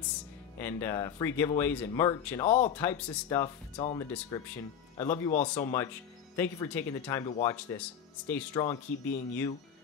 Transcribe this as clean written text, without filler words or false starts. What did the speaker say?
And free giveaways and merch and all types of stuff. It's all in the description. I love you all so much. Thank you for taking the time to watch this. Stay strong, keep being you.